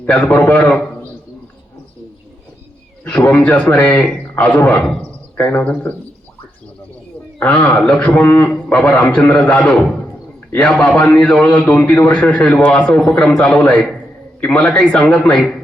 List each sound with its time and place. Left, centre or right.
0.0 s a man's voice: centre
3.0 s a man's voice: centre
7.3 s a man's voice: centre